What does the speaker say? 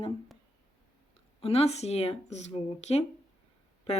У нас є звуки.